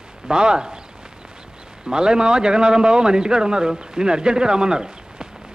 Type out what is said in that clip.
బావా, మల్లయ్య మావ జగన్నాథం బావ మన ఇంటికాడ ఉన్నారు, నిన్ను అర్జెంటుగా రమ్మన్నారు.